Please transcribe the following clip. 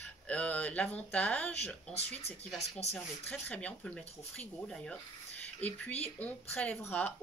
L'avantage ensuite, c'est qu'il va se conserver très très bien. On peut le mettre au frigo d'ailleurs. Et puis on prélèvera.